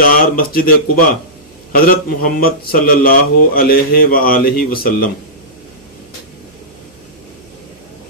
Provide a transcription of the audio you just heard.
4 मस्जिद कुबा हज़रत मुहम्मद सल्लल्लाहु अलैहि वसल्लम।